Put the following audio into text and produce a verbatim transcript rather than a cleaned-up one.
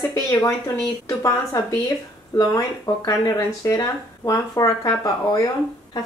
Recipe, you're going to need two pounds of beef loin or carne ranchera, one fourth cup of oil, half